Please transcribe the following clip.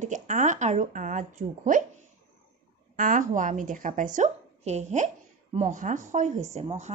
গতিকে আ আৰু আ যোগ হৈ আ হোৱা আমি দেখা পাইছোঁ, সেয়েহে মহাশয় হৈছে।